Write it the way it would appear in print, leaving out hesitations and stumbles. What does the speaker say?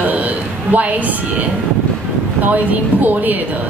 歪斜，然后已经破裂的。